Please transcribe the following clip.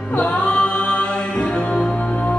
Waheguru.